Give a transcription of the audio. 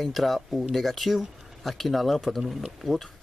Entrar o negativo aqui na lâmpada, no outro.